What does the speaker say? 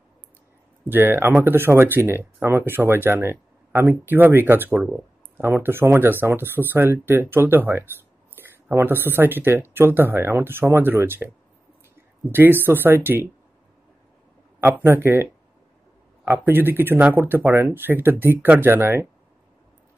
যে আমাকে তো সবাই চিনে, আমাকে সবাই জানে, আমি কিভাবে এই কাজ করব, আমার তো সমাজ আছে, আমার তো সোসাইটিতে চলতে হয়, আমার তো সোসাইটিতে চলতে হয়, আমার তো সমাজ রয়েছে। যেই সোসাইটি আপনাকে, আপনি যদি কিছু না করতে পারেন সেক্ষেত্রে ধিক্কার জানায়।